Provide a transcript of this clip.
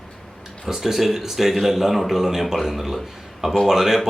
First സ്റ്റേജിലെ എല്ലാ നോട്ടുകളാണ് ഞാൻ പറഞ്ഞിട്ടുള്ളത്. അപ്പോൾ വളരെ.